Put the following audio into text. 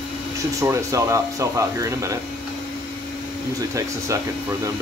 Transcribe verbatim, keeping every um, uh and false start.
It should sort itself out, itself out here in a minute. Usually takes a second for them to.